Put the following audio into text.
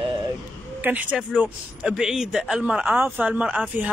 كنحتفلوا بعيد المرأة، فالمرأة فيها.